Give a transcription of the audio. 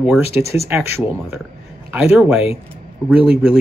Worst, it's his actual mother. Either way, really, really